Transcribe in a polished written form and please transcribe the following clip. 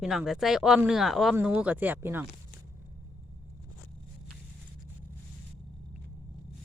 พี่น้อง แต่ใส่อ่อมเนื้ออ่อมหนูก็แซ่บพี่น้อง